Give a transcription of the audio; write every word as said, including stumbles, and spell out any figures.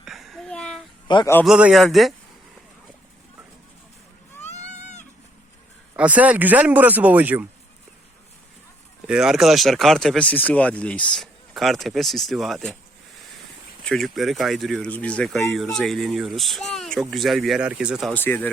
Bak abla da geldi. Asel, güzel mi burası babacığım? Ee, arkadaşlar Kartepe Sisli Vadi'deyiz. Kartepe Sisli Vadi. Çocukları kaydırıyoruz. Biz de kayıyoruz, eğleniyoruz. Çok güzel bir yer. Herkese tavsiye ederim.